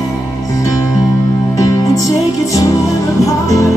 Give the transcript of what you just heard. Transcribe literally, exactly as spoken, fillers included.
And take you to every party.